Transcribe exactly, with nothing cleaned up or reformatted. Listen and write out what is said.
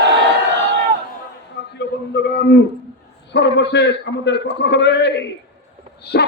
সাথী ও বন্ধুগণ, সর্বশেষ আমাদের কথা হবে।